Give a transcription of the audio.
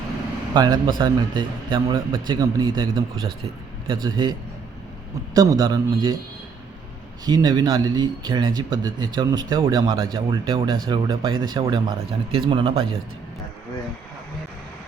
पाळण्यात बसायला मिळते, त्यामुळे बच्चे कंपनी इथं एकदम खुश असते. त्याचं हे उत्तम उदाहरण म्हणजे ही नवीन आलेली खेळण्याची पद्धत. याच्यावर नुसत्या उड्या मारायच्या, उलट्या उड्या, सरळ उड्या, पाहिजे तशा उड्या मारायच्या आणि तेच मुलांना पाहिजे असते.